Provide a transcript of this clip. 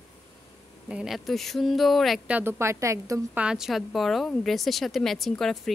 দেখেন এত সুন্দর একটা দোপাট্টা, একদম 5 হাত বড়, ড্রেসের সাথে ম্যাচিং করা ফ্রি।